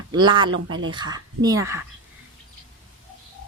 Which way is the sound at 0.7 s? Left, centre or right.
Right.